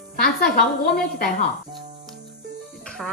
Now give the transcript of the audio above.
饭吃下午我们要去带哈。你看。